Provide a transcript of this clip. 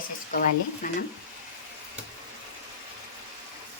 వేసేసుకోవాలి మనం.